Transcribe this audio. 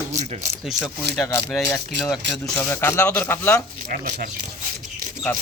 220 টাকা, প্রায় 1 kilo, 1 kilo 200 হবে। কাতলা কত? কাতলা।